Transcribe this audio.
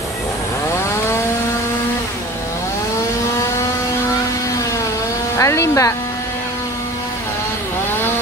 빨리, Mbak.